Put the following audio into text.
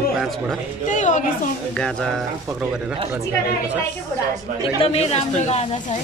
5बाट गाँजा पक्राउ गरेर प्रहरीले ल्याएको छ। एकदमै राम्रो गाँजा छ है।